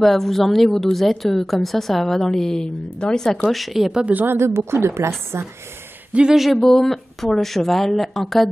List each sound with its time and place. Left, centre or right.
0.0 s a woman's voice: centre
3.4 s a woman's voice: centre
4.0 s a woman's voice: right
4.4 s a woman's voice: right
6.1 s a woman's voice: centre